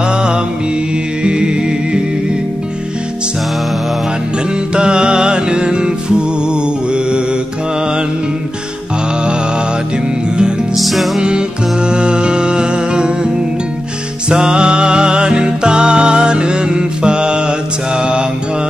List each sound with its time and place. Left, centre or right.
0.1 s mantra: right
1.2 s music: right
4.7 s music: right
10.8 s music: centre
11.1 s music: right
14.3 s music: centre